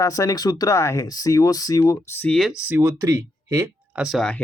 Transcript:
रासायनिक सूत्र आहे COCO CaCO3 हे असं आहे.